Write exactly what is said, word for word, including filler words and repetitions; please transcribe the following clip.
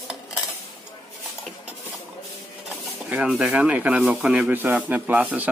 এখানে দেখেন, এখানে লক্ষণীয় বিষয়, আপনি প্লাসের সাথে।